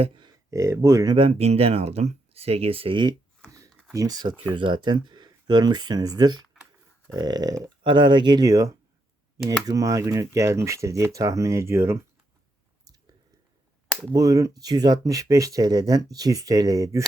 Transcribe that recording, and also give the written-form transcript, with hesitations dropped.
Bu ürünü ben BİM'den aldım. SGS'yi BİM satıyor zaten. Görmüşsünüzdür. Ara ara geliyor. Yine Cuma günü gelmiştir diye tahmin ediyorum. Bu ürün 265 TL'den 200 TL'ye düştü.